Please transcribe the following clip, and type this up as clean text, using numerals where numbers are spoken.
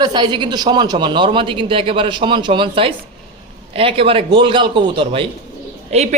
সাইজে কিন্তু সমান সমান, নর্মাদি কিন্তু একেবারে সমান সমান সাইজ, একেবারে গোলগাল কবুতর ভাই। এই।